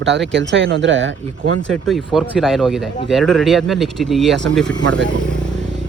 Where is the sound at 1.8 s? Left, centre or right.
Centre.